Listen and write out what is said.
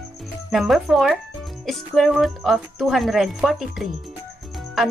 Number 4, square root of 243.